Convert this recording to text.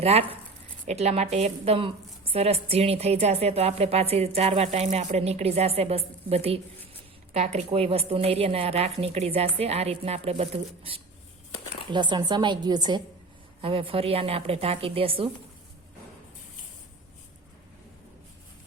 રાખ એટલા માટે એકદમ સરસ ઝીણી થઈ જશે. તો આપણે પાછી ચારવા ટાઈમે આપણે નીકળી જશે બસ બધી કાંકરી, કોઈ વસ્તુ નહીં રહે અને રાખ નીકળી જશે. આ રીતના આપણે બધું લસણ સમાઈ ગયું છે. હવે ફરી આને આપણે ઢાંકી દેશું.